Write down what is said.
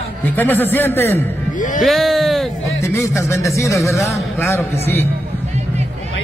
¿Y cómo se sienten? Bien. Optimistas, bendecidos, ¿verdad? Claro que sí.